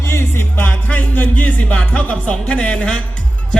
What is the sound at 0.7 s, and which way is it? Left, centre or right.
Music, left.